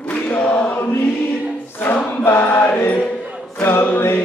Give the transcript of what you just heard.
We all need somebody to lean.